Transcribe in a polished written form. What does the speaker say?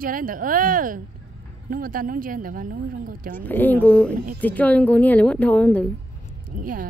Nó mà ta nông chơi được và nó trong câu chọn. Em cô chỉ cho em cô nghe là mất thôi được.